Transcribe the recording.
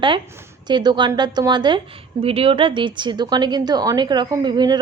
সেই দোকানটা তোমাদের ভিডিওটা দিচ্ছি। দোকানে কিন্তু অনেক রকম বিভিন্ন।